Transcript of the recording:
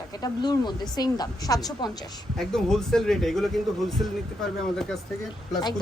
এটা ব্লুর মধ্যে সেম দাম 750। একদম হোলসেল রেট, এগুলো কিন্তু হোলসেল নিতে পারবে আমাদের কাছ থেকে, প্লাস।